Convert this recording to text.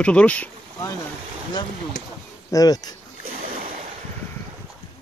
Kurtuluruz. Aynen. Güzel olacak. Evet.